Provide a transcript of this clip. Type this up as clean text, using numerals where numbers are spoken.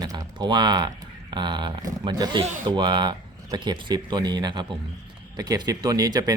นะครับ เพราะว่า มันจะติดตัว ตะเข็บซิปตัวนี้นะครับผมตะเข็บซิปตัวนี้จะเป็น